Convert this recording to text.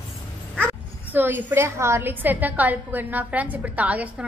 So ఇప్పుడే Horlicks అయితే కలుపుకున్నా friends, ఇప్పుడు తాగేస్తున్నాను.